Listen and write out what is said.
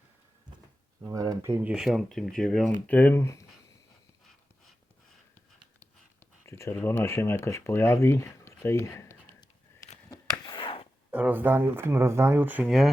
Z numerem 59. Czy czerwona się jakaś pojawi w tym rozdaniu, czy nie?